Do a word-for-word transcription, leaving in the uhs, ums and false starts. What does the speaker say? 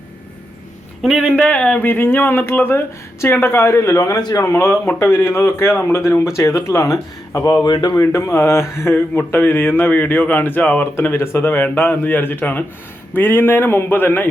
ഇനി ഇതിന്റെ വിരിഞ്ഞ് വന്നിട്ടുള്ളത് ചെയ്യേണ്ട കാര്യമില്ലല്ലോ, അങ്ങനെ ചെയ്യണം. നമ്മൾ മുട്ട വിരിയുന്നതൊക്കെ നമ്മൾ ഇതിനു മുമ്പ് ചെയ്തിട്ടുള്ളതാണ്. അപ്പോൾ വീണ്ടും വീണ്ടും മുട്ട വിരിയുന്ന വീഡിയോ കാണിച്ച് ആവർത്തന വിരസത വേണ്ട എന്ന് വിചാരിച്ചിട്ടാണ് വിരിയുന്നതിന് മുമ്പ് തന്നെ.